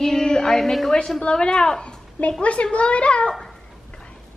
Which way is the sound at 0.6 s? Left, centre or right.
Centre.